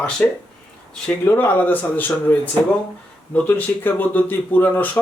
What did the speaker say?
আসে, সেগুলোরও আলাদা সাজেশন রয়েছে। এবং নতুন শিক্ষা পদ্ধতি, পুরানো সব।